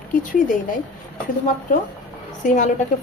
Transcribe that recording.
কিছুই দেই নাই, শুধুমাত্র সিম আলুটাকে।